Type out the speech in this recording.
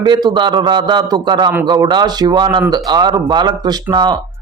ತರಬೇತುದಾರರಾದ Tukaram Gowda, Shivanand R, Balakrishna.